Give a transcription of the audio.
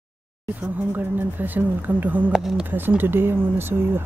From Home Garden and Fashion. Welcome to Home Garden and Fashion. Today I'm going to show you